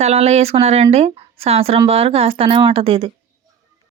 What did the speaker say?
స్థలంలో వేసుకున్నారండి, సంవత్సరం బారు కాస్తానే ఉంటుంది ఇది.